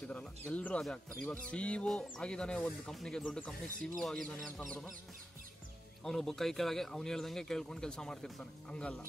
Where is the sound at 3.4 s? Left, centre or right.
Centre.